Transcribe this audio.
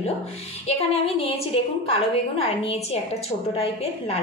এখানে আমি নিয়েছি দেখুন কালো বেগুন, আর নিয়েছি একটা ছোট্ট টাইপের লাল।